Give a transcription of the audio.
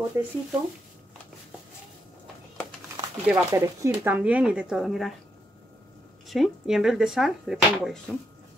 Botecito. Lleva perejil también y de todo, mirad. ¿Sí? Y en vez de sal le pongo esto.